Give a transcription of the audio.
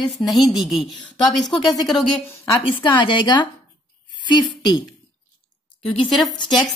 नहीं दी गई। तो आप इसको कैसे करोगे, आप इसका आ जाएगा 50, क्योंकि सिर्फ टैक्स।